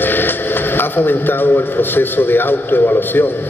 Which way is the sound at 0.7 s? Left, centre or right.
Left.